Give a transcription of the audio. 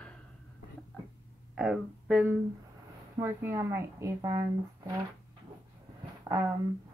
I've been working on my Avon stuff.